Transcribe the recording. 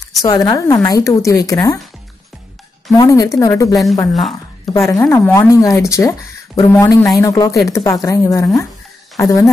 So அதனால நான் night ஊற்றி வைக்கிறேன். மார்னிங் எடுத்து இன்னொரு வாட்டி பிளெண்ட் பண்ணலாம். இப்போ பாருங்க, நான் மார்னிங் ஆயிடுச்சு. ஒரு மார்னிங் 9 o'clock எடுத்து பார்க்குறேன். இங்கே பாருங்க, அது வந்து